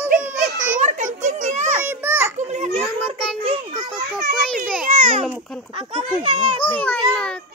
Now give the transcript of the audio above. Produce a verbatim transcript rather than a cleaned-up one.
Keluar kencing dia. Aku melihat dia keluar kencing. Kupu-kupu, Ibu. Menemukan kupu-kupu. Warna.